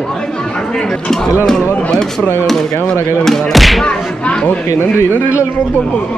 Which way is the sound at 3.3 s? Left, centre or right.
Centre.